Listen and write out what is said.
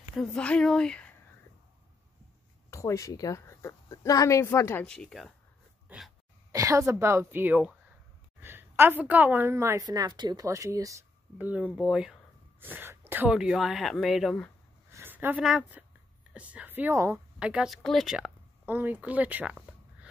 And finally, Toy Chica. No, I mean Funtime Chica. It has a better view. I forgot one of my FNAF 2 plushies. Balloon Boy. Told you I had made them. Now FNAF Fuel, I got Glitch Up. Only Glitch Up.